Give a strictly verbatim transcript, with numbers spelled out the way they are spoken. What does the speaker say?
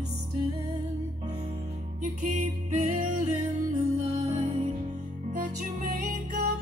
You keep building the lie that you make up.